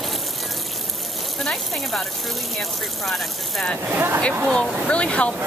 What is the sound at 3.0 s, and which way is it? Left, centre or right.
Speech, centre.